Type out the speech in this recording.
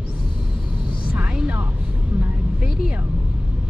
Sign off my video.